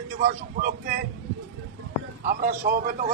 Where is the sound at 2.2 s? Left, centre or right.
Right.